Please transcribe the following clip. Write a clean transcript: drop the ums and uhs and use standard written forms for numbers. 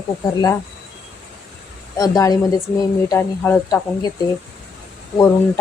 कुकरला डाळीमध्येच मी मीठ आणि हळद टाकून घेते. वरून.